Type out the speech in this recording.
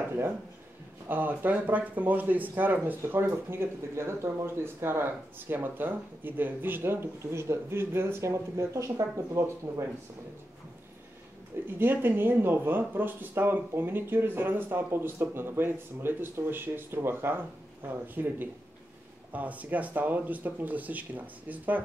Той на практика може да изкара, вместо да ходи в книгата да гледа, той може да изкара схемата и да я вижда, докато вижда, гледа схемата, гледа точно както на пилотите на военните самолети. Идеята не е нова, просто става по-миниатюризирана, става по-достъпна. На военните самолети струваха хиляди. А сега става достъпно за всички нас. И затова е